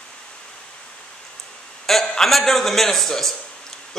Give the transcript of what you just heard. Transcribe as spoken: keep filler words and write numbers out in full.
I'm not done with the ministers.